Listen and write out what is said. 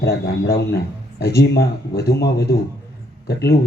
આપણા ગામડાઓના હજીમાં વધુમાં વધુ કેટલું.